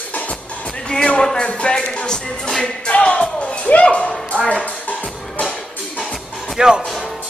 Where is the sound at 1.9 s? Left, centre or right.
Centre.